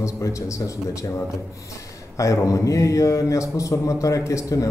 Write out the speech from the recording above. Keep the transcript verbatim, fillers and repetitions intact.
Politice în sensul de cei mai ai României, ne-a spus următoarea chestiune.